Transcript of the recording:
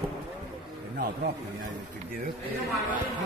No, troppo mi hai perché dietro.